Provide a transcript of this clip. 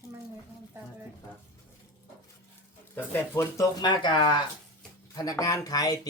มันเลยเอาตาไปเลย ตั้งแต่ฝนตกมากะพนักงานขายไอติ